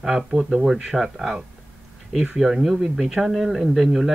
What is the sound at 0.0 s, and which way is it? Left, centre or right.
Speech, centre.